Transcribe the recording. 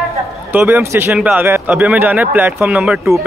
तो अभी हम स्टेशन पे आ गए। अभी हमें जाना है प्लेटफॉर्म नंबर 2 पे।